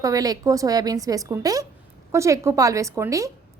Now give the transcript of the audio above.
ఒకవేళ ఎక్కువ సోయాబీన్స్ వేసుకుంటే కొంచెం ఎక్కువ పాలు వేసుకోండి.